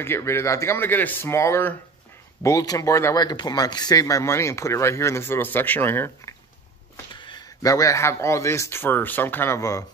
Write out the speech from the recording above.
Get rid of that. I think I'm gonna get a smaller bulletin board. That way I can save my money and put it right here in this little section right here. That way I have all this for some kind of a